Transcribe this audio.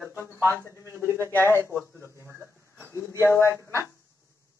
दर्पण से 5 सेंटीमीटर दूरी पर क्या है, एक वस्तु रखी है, मतलब यू दिया हुआ है कितना?